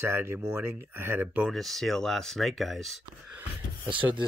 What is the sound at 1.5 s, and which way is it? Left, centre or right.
Speech, centre.